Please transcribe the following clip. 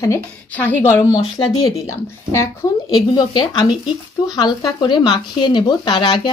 এখানে শাহি গরম মশলা দিয়ে দিলাম। এখন এগুলোকে আমি একটু হালকা করে মাখিয়ে নেব। তার আগে